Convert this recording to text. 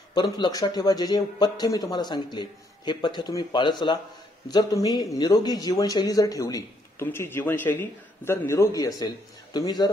परंतु लक्षात ठेवा, जे जे पथ्य मी तुम्हाला सांगितले हे पथ्य तुम्ही पाळत चला. जर तुम्ही निरोगी जीवनशैली जर ठेवली, तुमची जीवनशैली जर निरोगी असेल, तुम्ही जर